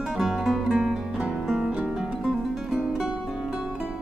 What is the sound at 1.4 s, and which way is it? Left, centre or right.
Music, centre.